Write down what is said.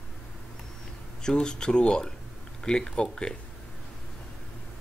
Choose through all. Click OK.